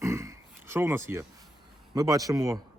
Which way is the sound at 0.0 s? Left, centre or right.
Centre.